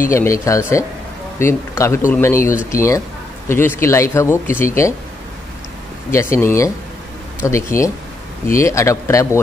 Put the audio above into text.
ठीक है मेरे ख्याल से, क्योंकि काफ़ी टूल मैंने यूज़ किए हैं, तो जो इसकी लाइफ है वो किसी के जैसी नहीं है। तो देखिए ये अडप्टर है।